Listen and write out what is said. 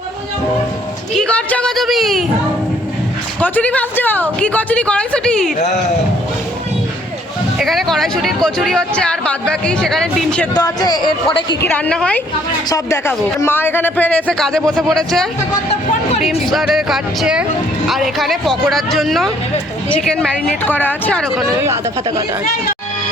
কি করছো গো তুমি? কচুরি ভাজছো? কি কচুরি? কড়াইশুটির? এখানে কড়াইশুটির কচুরি হচ্ছে, আর বাদ বাকি সেখানে ডিম সেদ্ধ আছে। এরপরে কি কি রান্না হয় সব দেখাবো। মা এখানে ফের এসে কাজে বসে পড়েছে, ডিম আরে কাটছে। আর এখানে পকোড়ার জন্য চিকেন ম্যারিনেট করা আছে, আর ওখানে ওই আদা ফাতা কাটা আছে।